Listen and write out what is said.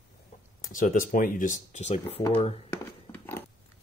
So at this point, you just like before,